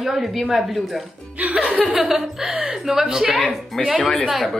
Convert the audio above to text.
Мое любимое блюдо. Ну вообще, Карин, мы снимали с тобой.